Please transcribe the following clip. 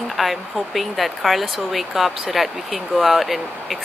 I'm hoping that Carlos will wake up so that we can go out and